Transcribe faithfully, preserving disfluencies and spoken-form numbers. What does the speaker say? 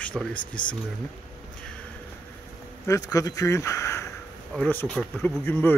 Eski isimlerini. Evet, Kadıköy'ün ara sokakları bugün böyle.